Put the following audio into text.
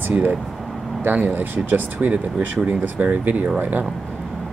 See that Daniel actually just tweeted that we're shooting this very video right now.